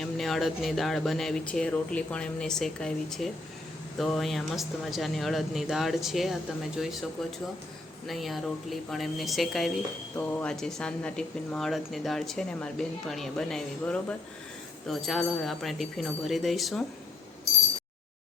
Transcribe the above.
એમને અડદની દાળ બનાવી છે, રોટલી પણ એમને શેકાવી છે. તો અહીંયા મસ્ત મજાની અડદની દાળ છે, આ તમે જોઈ શકો છો. ને અહીંયા રોટલી પણ એમને શેકાવી. તો આજે સાંજના ટિફિનમાં અડદની દાળ છે ને મારી બેનપણીએ બનાવી, બરોબર. તો ચાલો હવે આપણે ટિફિનો ભરી દઈશું.